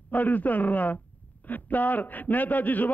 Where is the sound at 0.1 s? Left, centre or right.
Left.